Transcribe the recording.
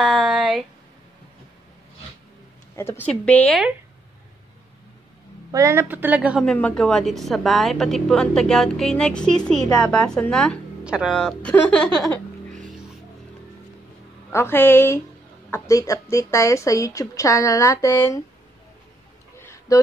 Ito po si Bear. Wala na po talaga kami magawa dito sa bahay. Pati po ang tagawad ko yung nagsisilabasan na. Charot. Okay. Update tayo sa YouTube channel natin.